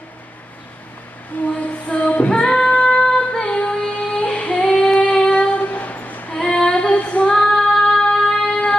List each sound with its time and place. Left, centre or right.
1.3 s a sound: left
1.9 s singing: left
3.1 s female singing: centre; by 6.2 s left
6.3 s female singing: centre